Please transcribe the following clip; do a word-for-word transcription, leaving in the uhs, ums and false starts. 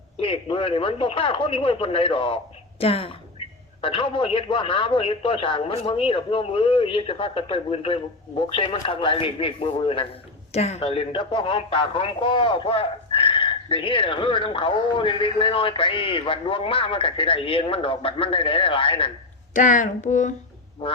เลขเบอร์นี่มันบ่พาคนรวยปานใดดอก จ้า แต่เฮาบ่เฮ็ดบ่หาบ่เฮ็ดบ่สร้างมันบ่มีดอกโยมเอ้ยอย่าจะพากันไปบืนไปบกใส่มันคักหลายเลขเลขเบอร์เบอร์นั่น จ้า แต่เล่นแต่พอหอมปากหอมคอเพราะได้เฮ็ดเฮ้อน้ำเขาเล็กๆน้อยๆไปบัดดวงมามันก็สิได้เองมันดอกบัดมันได้ได้หลายนั่น จ้าหลวงปู่